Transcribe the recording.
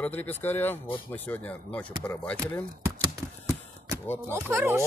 Три пескаря. Вот мы сегодня ночью порыбачили. Вот наш улов.